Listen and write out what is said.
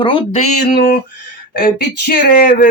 Грудину, підчеревину.